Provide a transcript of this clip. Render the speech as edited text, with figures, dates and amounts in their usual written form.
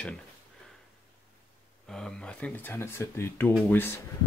I think the tenant said the door was